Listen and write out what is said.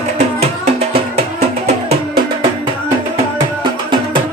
(no speech)